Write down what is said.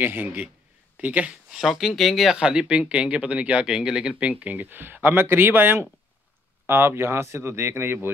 कहेंगे, ठीक है, शॉकिंग कहेंगे या खाली पिंक कहेंगे, पता नहीं क्या कहेंगे, लेकिन पिंक कहेंगे। अब मैं करीब आया हूँ, आप यहाँ से तो देख रहे हैं ये।